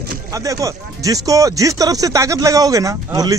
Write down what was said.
अब देखो, जिसको जिस तरफ से ताकत लगाओगे ना मुरली।